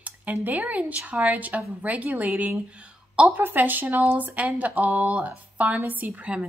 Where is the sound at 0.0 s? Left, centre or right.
Right.